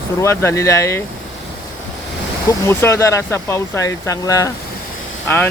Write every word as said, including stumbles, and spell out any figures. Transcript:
सुरुवात झालेली आहे. खूप मुसळधार असा पाऊस आहे चांगला. आणि.